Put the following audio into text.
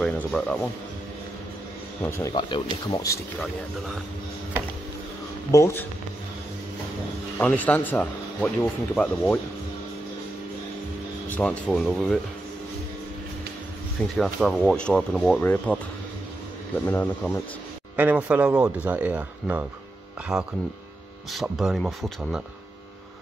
As I broke that one. No, it's only got a little nick. I might stick it on yet, I don't know. But, honest answer, what do you all think about the white? I'm starting to fall in love with it. I think it's going to have to have a white stripe and a white rear pod. Let me know in the comments. Any of my fellow riders out here? No. How can stop burning my foot on that?